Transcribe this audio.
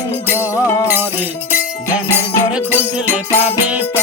ঘরে, ধ্যানের ঘরে খুঁজলে পাবে।